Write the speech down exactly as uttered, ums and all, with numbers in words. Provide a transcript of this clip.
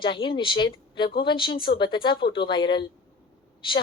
जाहीर निषेध, रघुवंशींसोबतचा photo viral.